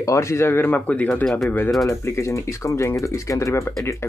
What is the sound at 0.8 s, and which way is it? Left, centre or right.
Speech, centre.